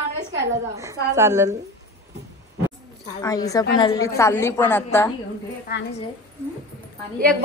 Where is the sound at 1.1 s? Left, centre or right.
Centre.